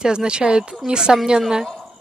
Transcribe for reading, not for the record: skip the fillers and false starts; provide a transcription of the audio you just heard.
Означает, несомненно.